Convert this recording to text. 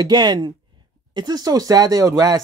Again, it's just so sad they would